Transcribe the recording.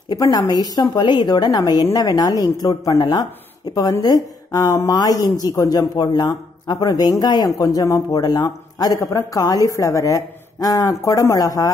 இப்போ நம்ம இஷ்டம் போல இதோட நம்ம என்ன வேணாலும் இன்க்ளூட் பண்ணலாம். இப்போ வந்து மாயிஞ்சி கொஞ்சம் போடலாம், அப்புறம் வெங்காயம் கொஞ்சமாக போடலாம், அதுக்கப்புறம் காலிஃப்ளவரு, கொடமிளகா.